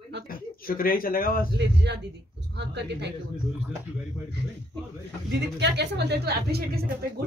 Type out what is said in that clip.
शुक्रिया ही चलेगा बस। ले जा दीदी, उसको हग करके thank you. दीदी क्या कैसे बोलते हैं तू, अप्रिशिएट कैसे करते हैं? गुड।